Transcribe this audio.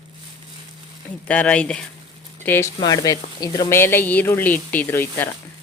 ಈ ಥರ ಇದೆ, ಟೇಸ್ಟ್ ಮಾಡಬೇಕು. ಇದ್ರ ಮೇಲೆ ಈರುಳ್ಳಿ ಇಟ್ಟಿದ್ರು ಈ ಥರ.